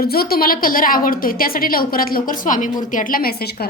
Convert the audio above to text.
जो तुम्हाला कलर आवडतोय त्यासाठी लवकरात लवकर स्वामी मूर्ती आर्टला मेसेज करा.